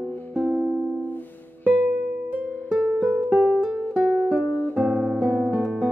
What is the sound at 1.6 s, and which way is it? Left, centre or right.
Music, right.